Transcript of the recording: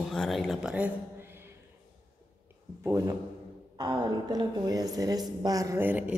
Mojar ahí la pared. Bueno, ahorita lo que voy a hacer es barrer.